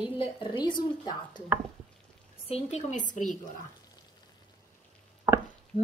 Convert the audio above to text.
Il risultato. Senti come sfrigola.